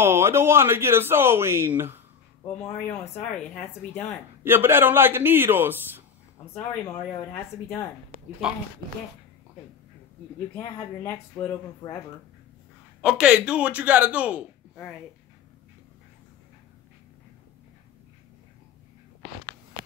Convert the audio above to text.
I don't want to get a sewing. Well, Mario, I'm sorry. It has to be done. Yeah, but I don't like needles. I'm sorry, Mario. It has to be done. You can't have your neck split open forever. Okay, do what you gotta do. All right.